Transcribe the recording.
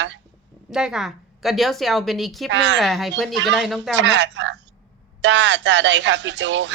ได้ค่ะ ก็เดี๋ยวสิเอาเป็นอีกคลิปหนึงก็ให้เพิ่นอีกก็ได้น้องแต้วเนาะ ค่ะจ้าจ้าได้ค่ะพี่โจ